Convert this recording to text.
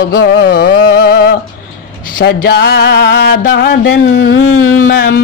लोगो, सज्जाद आहदन मैं।